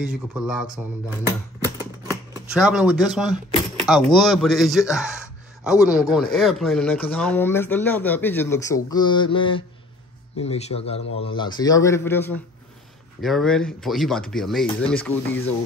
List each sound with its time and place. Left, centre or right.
0.0 s speech: centre
1.2 s shuffling cards: centre
3.8 s a man's voice: centre